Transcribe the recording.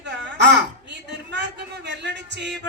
ఈ దుర్మార్గము వెల్లడి.